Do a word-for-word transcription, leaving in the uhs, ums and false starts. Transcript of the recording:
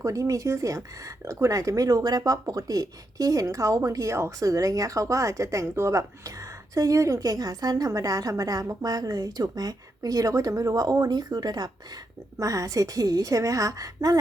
คนที่มีชื่อเสียง คุณอาจจะไม่รู้ก็ได้เพราะปกติที่เห็นเขาบางทีออกสื่ออะไรเงี้ยเขาก็อาจจะแต่งตัวแบบ เสื้อยืดกางเกงขาสั้นธรรมดาธรรมดามากๆเลยถูกไหมบางทีเราก็จะไม่รู้ว่าโอ้นี่คือระดับ มหาเศรษฐีใช่ไหมคะนั่นแหละ